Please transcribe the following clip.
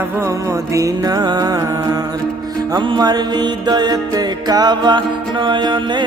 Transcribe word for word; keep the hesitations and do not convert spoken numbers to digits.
মদিনার। আমার হৃদয়েতে কাবা, নয়নে।